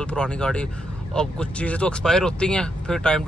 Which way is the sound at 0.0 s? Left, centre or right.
Centre.